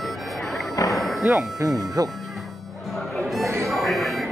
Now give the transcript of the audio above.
用心领受。